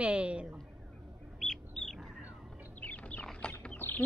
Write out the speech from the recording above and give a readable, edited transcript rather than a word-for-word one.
Female.